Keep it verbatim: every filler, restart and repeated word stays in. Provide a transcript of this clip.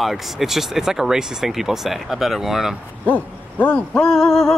It's just, it's like a racist thing people say. I better warn him.